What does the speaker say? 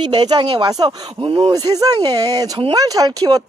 매장에 와서 어머 세상에 정말 잘 키웠다.